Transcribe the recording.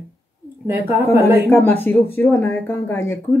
Naeka hapa line. Kama Shiro anawekanga nyekundu.